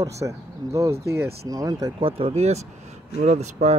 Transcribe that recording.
210 94 10, número de